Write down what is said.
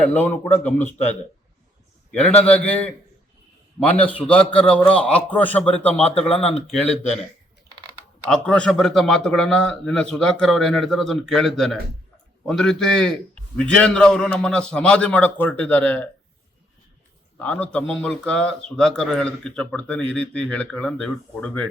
ಎಲ್ಲವನ್ನೂ ಕೂಡ ಗಮನಿಸ್ತಾ ಇದೆ. ಎರಡನೇದಾಗಿ, ಮಾನ್ಯ ಸುಧಾಕರ್ ಅವರ ಆಕ್ರೋಶಭರಿತ ಮಾತುಗಳನ್ನು ನಾನು ಕೇಳಿದ್ದೇನೆ. ಆಕ್ರೋಶಭರಿತ ಮಾತುಗಳನ್ನು ನಿನ್ನೆ ಸುಧಾಕರ್ ಅವರು ಏನು ಹೇಳಿದ್ದಾರೆ, ಅದನ್ನು ಕೇಳಿದ್ದೇನೆ. ಒಂದು ರೀತಿ ವಿಜಯೇಂದ್ರ ಅವರು ನಮ್ಮನ್ನು ಸಮಾಧಿ ಮಾಡಕ್ಕೆ ಹೊರಟಿದ್ದಾರೆ. ನಾನು ತಮ್ಮ ಮೂಲಕ ಸುಧಾಕರ್ ಹೇಳೋದಕ್ಕೆ ಇಷ್ಟಪಡ್ತೇನೆ, ಈ ರೀತಿ ಹೇಳಿಕೆಗಳನ್ನು ದಯವಿಟ್ಟು ಕೊಡಬೇಡಿ.